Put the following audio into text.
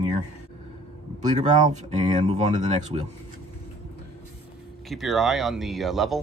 Your bleeder valve and move on to the next wheel. Keep your eye on the level.